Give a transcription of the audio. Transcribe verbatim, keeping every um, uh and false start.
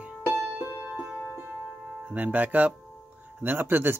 And then back up, and then up to this.